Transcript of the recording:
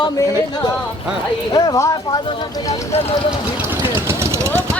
এ ভাই, 5 টাকা।